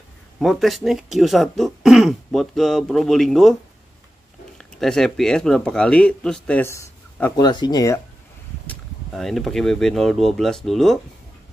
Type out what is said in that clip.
Mau tes nih Q1 buat ke Probolinggo. Tes FPS berapa kali, terus tes akurasinya ya. Nah, ini pakai BB012 dulu.